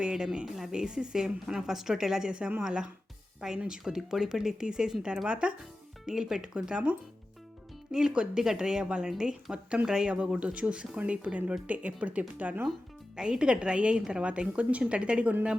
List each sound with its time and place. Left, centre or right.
0.0 s a woman's voice: centre
6.1 s a woman's voice: centre
8.1 s a woman's voice: centre; by 12.6 s right
13.1 s speech: centre